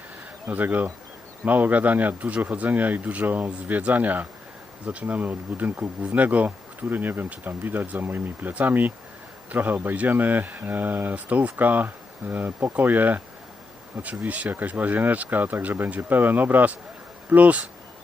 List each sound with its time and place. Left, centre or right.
0.4 s speech: right
4.9 s bee: right
12.7 s speech: right